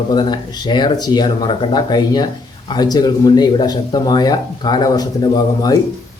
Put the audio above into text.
തന്നെ ഷെയർ ചെയ്യാനും മറക്കണ്ട. കഴിഞ്ഞ ആഴ്ചകൾക്ക് മുന്നേ ഇവിടെ ശക്തമായ കാലവർഷത്തിന്റെ ഭാഗമായി